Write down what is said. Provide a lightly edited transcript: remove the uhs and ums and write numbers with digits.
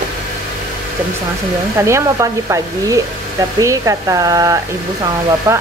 Jam 8.30. Tadinya mau pagi-pagi, tapi kata ibu sama bapak